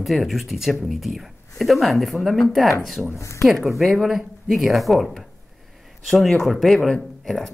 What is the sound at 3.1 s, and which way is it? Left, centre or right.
Speech, left.